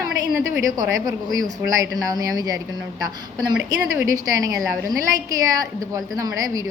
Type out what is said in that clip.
നമ്മുടെ ഇന്നത്തെ വീഡിയോ കുറേ പേർക്കൊക്കെ യൂസ്ഫുൾ ആയിട്ടുണ്ടാവുമെന്ന് ഞാൻ വിചാരിക്കുന്നു കേട്ടോ. അപ്പോൾ നമ്മുടെ ഇന്നത്തെ വീഡിയോ ഇഷ്ടമാണെങ്കിൽ എല്ലാവരും ഒന്ന് ലൈക്ക് ചെയ്യുക. ഇതുപോലത്തെ നമ്മുടെ വീഡിയോ.